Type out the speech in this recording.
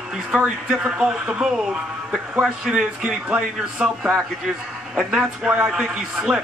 He's very difficult to move. The question is, can he play in your sub packages? And that's why I think he slipped.